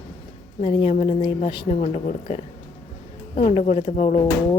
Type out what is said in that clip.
എന്നാലും ഞാൻ പറഞ്ഞു, ഈ ഭക്ഷണം കൊണ്ട് കൊടുക്കുക. അത് കൊണ്ട് കൊടുത്തപ്പോൾ അവൾ.